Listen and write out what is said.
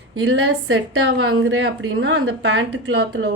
இல்லை செட்டாக வாங்குறேன் அப்படின்னா அந்த பேண்ட்டு கிளாத்தில்.